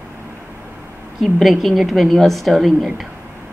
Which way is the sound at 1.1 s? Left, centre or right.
Centre.